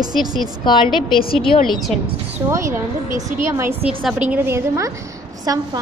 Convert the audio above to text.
It's called basidiolichen. So இதை வந்து பெசிடியோமைசிட்ஸ் அப்படிங்கிறது எதுமா? சம்.